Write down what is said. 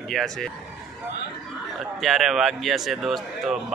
ગયા છે. અત્યારે વાગ્યા છે દોસ્તો.